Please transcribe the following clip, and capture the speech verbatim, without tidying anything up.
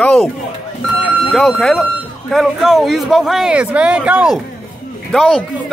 Go. Go, Caleb. Caleb, go. Use both hands, man. Go. Go.